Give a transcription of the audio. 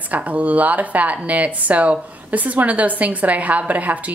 It's got a lot of fat in it, so this is one of those things that I have, but I have to